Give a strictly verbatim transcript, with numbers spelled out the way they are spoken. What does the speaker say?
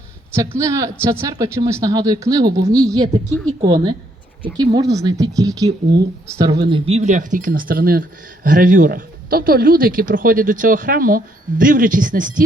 Ця книга, ця церква чимось нагадує книгу, бо в ній є такі ікони, які можна знайти тільки у старовинних бібліях, тільки на старовинних гравюрах. Тобто люди, які приходять до цього храму, дивлячись на стіни,